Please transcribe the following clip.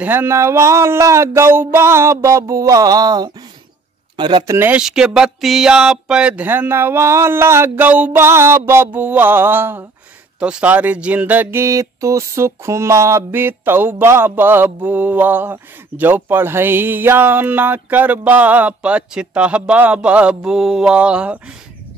ध्यानवा लगौबा बबुआ, रत्नेश के बतिया पे ध्यानवा लगौबा बबुआ, तो सारी जिंदगी तू सुख मा बितौबा बबुआ, जो पढ़ैया ना करबा पछताबा बबुआ।